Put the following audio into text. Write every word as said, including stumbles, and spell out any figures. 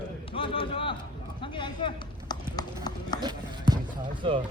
좋아 좋아 좋아. 상기 나이스. 잘했어.